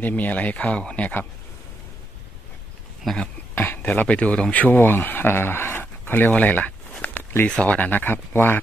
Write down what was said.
ได้มีอะไรให้เข้าเนี่ยครับ นะครับอ่ะเดี๋ยวเราไปดูตรงช่วง เขาเรียกว่าอะไรล่ะ รีสอร์ทนะครับว่า